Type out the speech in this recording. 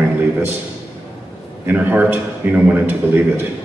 Leave us. In her heart, Nina wanted to believe it.